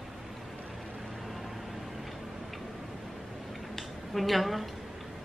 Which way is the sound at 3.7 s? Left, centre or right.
Centre.